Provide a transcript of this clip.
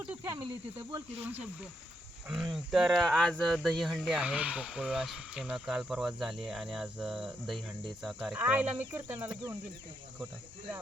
YouTube family तिथं बोल की दोन शब्द. तर आज दहीहंडी आहे. गोकुळाष्टमी काल परवा झाली आणि आज दहीहंडीचा कार्यक्रम. आईला मी कीर्तनाला घेऊन गेलते. कुठं?